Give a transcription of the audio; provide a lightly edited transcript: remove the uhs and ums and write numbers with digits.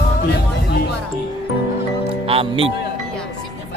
Amin.